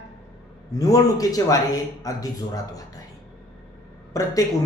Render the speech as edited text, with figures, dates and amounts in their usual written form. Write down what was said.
निवडणुकीचे वारे अगदी जोरात वाहत आहे. प्रत्येक.